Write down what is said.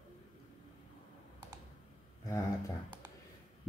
Ah, tá.